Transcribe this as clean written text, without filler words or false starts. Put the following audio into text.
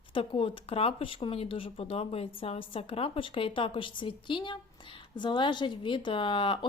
В таку от крапочку мені дуже подобається ось ця крапочка, і також цвітіння залежить від